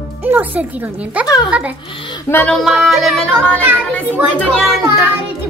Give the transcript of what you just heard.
Non ho sentito niente. Vabbè. Meno male che non hai sentito niente. Ti